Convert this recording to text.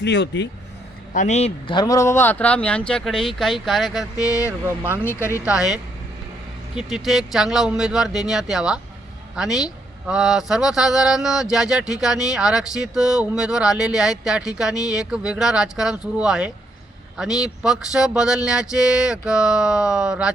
होती आणि धर्मरावबाबा आत्राम यांच्याकडेही काही कार्यकर्ते मागणी करीत आहेत की तिथे एक चांगला उमेदवार देण्यात यावा आणि सर्वसाधारण ज्या ज्या ठिकाणी आरक्षित उमेदवार आलेले आहेत त्या ठिकाणी एक वेगळा राजकारण सुरू आहे आणि पक्ष बदलण्याचे.